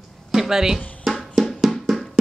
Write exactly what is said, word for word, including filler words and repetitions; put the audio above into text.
Hey, buddy.